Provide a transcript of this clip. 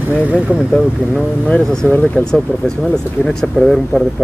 Me han comentado que no eres hacedor de calzado profesional hasta que no echas a perder un par de pares.